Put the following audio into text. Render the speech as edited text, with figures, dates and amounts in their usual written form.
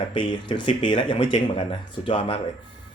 ปีจะเป็น10 ปีแล้วยังไม่เจ๊งเหมือนกันนะ สุดยอดมากเลย